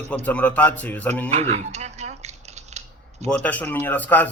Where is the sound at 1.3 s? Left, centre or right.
Right.